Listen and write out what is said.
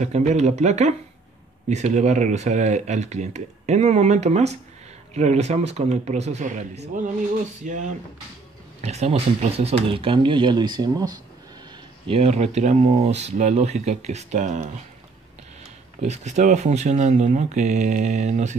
A cambiar la placa y se le va a regresar al cliente. En un momento más regresamos con el proceso realizado. Bueno amigos, ya estamos en proceso del cambio, ya lo hicimos. Ya retiramos la lógica que estaba funcionando, ¿no? Que nos